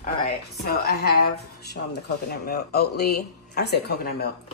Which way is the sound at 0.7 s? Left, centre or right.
Left.